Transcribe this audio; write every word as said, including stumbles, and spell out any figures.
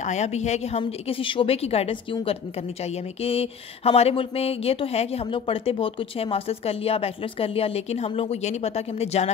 आया भी है कि हम किसी शोबे की गाइडेंस क्यों कर, करनी चाहिए हमें, कि हमारे मुल्क में ये तो है कि हम लोग पढ़ते बहुत कुछ हैं, मास्टर्स कर लिया, बैचलर्स कर लिया, लेकिन हम लोगों को ये नहीं पता कि हमने जाना।